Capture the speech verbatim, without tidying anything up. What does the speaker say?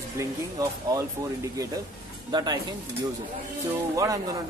Blinking of all four indicators that I can use it. So what I'm gonna